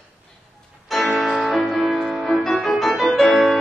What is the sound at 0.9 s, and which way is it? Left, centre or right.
Music, centre.